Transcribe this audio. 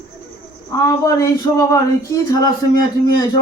আবার এইসব, আবার এই কি থ্যালাসেমিয়া টিমিয়া এইসব।